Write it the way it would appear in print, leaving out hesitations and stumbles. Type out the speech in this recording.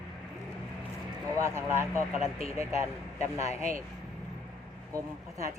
เพราะว่าทางร้านก็การันตีด้วยการจำหน่ายให้ กรมพัฒนา